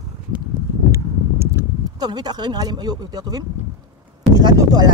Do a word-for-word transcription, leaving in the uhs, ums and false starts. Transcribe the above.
טוב, נביא את האחרים, נראה לי הם היו יותר טובים. גירדנו אותו על